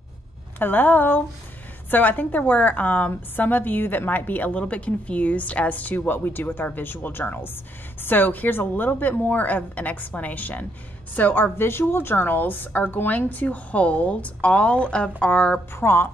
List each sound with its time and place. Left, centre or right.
0.6 s a woman's voice: left
15.7 s speech: left